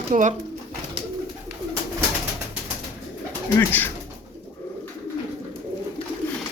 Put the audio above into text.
Var. 3.